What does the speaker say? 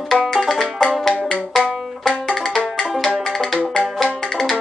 (no speech)